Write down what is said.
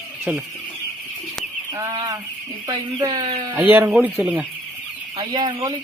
சொல்லு. இப்ப இந்த 5000 கோழிக்கு சொல்லுங்க. 5000 கோழி.